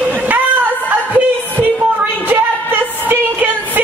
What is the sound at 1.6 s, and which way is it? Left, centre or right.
Music, right.